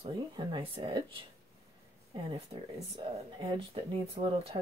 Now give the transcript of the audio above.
A nice edge. And if there is an edge that needs a little touch.